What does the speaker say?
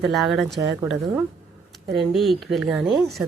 లాగడం చేయకూడదు, రెండు ఈక్వల్గానే.